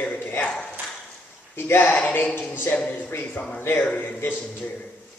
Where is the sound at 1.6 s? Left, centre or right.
Left.